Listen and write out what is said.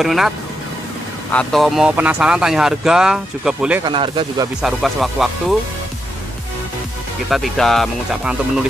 Berminat atau mau penasaran tanya harga juga boleh, karena harga juga bisa rubah sewaktu-waktu. Kita tidak mengucapkan untuk menulis.